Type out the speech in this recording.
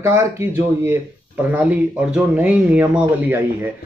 सरकार की जो ये प्रणाली और जो नई नियमावली आई है।